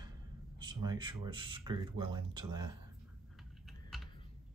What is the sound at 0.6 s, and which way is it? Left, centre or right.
Speech, centre.